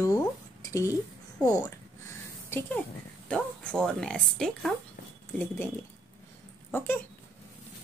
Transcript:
2 3 4, ठीक है। तो 4 में एस्ट्रिक हम लिख देंगे, ओके।